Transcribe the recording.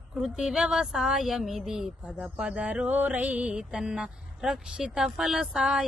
కృతి వ్యవసాయమిది పద పదరో రైతన్న రక్షిత ఫలసాయ.